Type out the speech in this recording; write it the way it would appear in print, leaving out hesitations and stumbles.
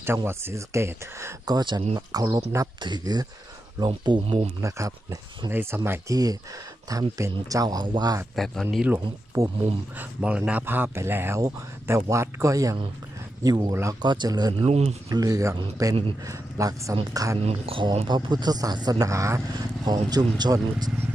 จังหวัดศรีสะเกษก็จะเคารพนับถือ หลวงปู่มุมนะครับ ในสมัยที่ท่านเป็นเจ้าอาวาสแต่ตอนนี้หลวงปู่มุมมรณภาพไปแล้ว แต่วัดก็ยัง อยู่แล้วก็เจริญรุ่งเรืองเป็นหลักสำคัญของพระพุทธศาสนาของชุมชน